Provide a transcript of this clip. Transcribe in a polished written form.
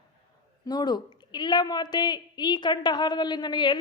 ನೋಡು. ಇಲ್ಲ ಮಾತೆ, ಈ ಕಂಠಹಾರದಲ್ಲಿ ನನಗೆ.